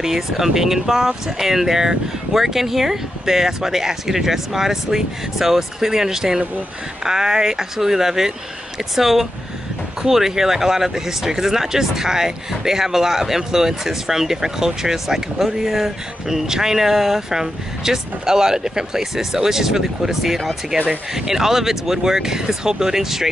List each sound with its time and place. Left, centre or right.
0.0 s speech: centre
16.3 s speech: centre